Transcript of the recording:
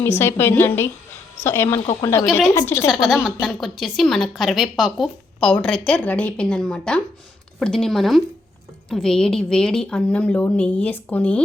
Miss అయిపోయిందండి. So ఏమనుకోకుండా video adjust చూసారు కదా, మొత్తానికి వచ్చేసి మన కరివేపాకు పౌడర్ అయితే రెడీ అయిపోయిందనమాట. ఇప్పుడు దీన్ని మనం వేడి వేడి అన్నంలో నెయ్యి వేసుకొని.